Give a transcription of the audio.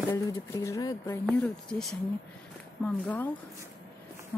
Когда люди приезжают, бронируют, здесь они мангал.